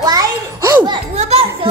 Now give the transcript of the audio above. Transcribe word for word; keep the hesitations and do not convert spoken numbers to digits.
Why? Oh! What about